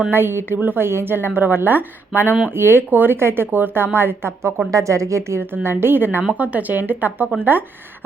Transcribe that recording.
ఉన్న ఈ 555 Angel number వల్ల మనము ఏ కోరిక అయితే కోరుతామో అది తప్పకుండా జరిగే తీరుతుందండి. ఇది నమ్మకంతో చేయండి, తప్పకుండా.